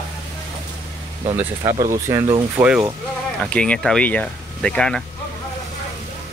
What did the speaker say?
Donde se está produciendo un fuego aquí en esta villa de Cana.